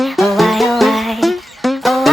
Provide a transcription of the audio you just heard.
Oh why, oh why, oh.